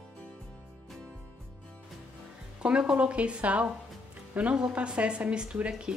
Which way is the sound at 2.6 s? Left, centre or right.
Centre.